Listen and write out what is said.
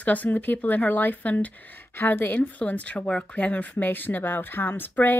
Discussing the people in her life and how they influenced her work. We have information about Ham Spray.